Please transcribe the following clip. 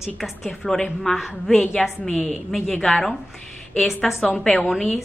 Chicas, qué flores más bellas me llegaron. Estas son peonies.